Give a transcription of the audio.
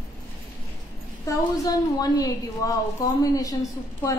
1180. Wow, combination super.